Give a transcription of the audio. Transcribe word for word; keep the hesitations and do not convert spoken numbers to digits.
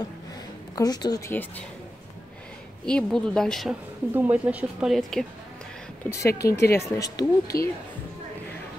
Покажу, что тут есть. И буду дальше думать насчет палетки. Тут всякие интересные штуки.